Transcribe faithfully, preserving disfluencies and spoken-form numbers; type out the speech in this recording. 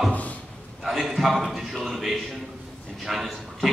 I think the topic of digital innovation in China is particularly.